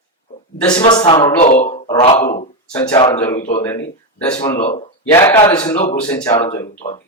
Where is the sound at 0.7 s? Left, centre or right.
Centre.